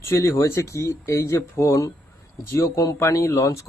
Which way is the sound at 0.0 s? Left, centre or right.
Left.